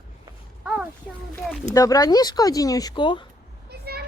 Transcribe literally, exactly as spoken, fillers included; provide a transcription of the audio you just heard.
O, się uderzył. Dobra, nie szkodzi, Niuśku.